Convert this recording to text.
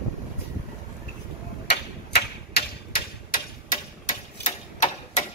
(no speech)